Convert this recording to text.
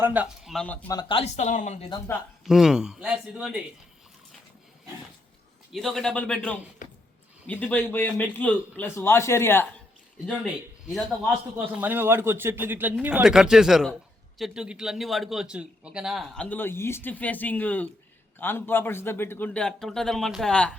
వరండా, మన ఖాళీ స్థలం అనమాట ఇదంతా. ప్లస్ ఇదిగోండి, ఇదొక డబుల్ బెడ్రూమ్, మిద్ది పైకి పోయే మెట్లు plus wash area. ఇదిగోండి, ఇదంతా వాస్తు కోసం మనమే వాడుకోవచ్చు. చెట్లు గిట్లు అన్ని అంటే కట్ చేశారు. చెట్టు గిట్లు అన్ని వాడుకోవచ్చు, ఓకేనా? అందులో ఈస్ట్ ఫేసింగ్ కాన్ ప్రాపర్టీస్తో పెట్టుకుంటే అట్ట ఉంటుంది అనమాట.